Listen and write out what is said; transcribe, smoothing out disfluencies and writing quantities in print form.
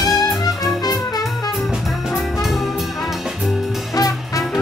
(no speech)